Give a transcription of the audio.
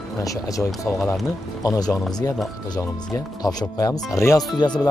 Mana shu ajoyib sovg'alarni onajonimizga va otajonimizga topshirib qo'yamiz. Real studiyasi bilan.